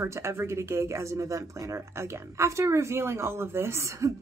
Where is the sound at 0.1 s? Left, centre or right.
Right.